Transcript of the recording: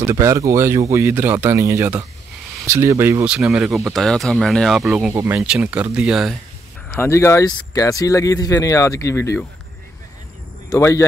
दोपहर को है, जो कोई इधर आता नहीं है ज़्यादा, इसलिए भाई उसने मेरे को बताया था, मैंने आप लोगों को मेंशन कर दिया है। हाँ जी गाइस, कैसी लगी थी फिर ये आज की वीडियो? तो भाई।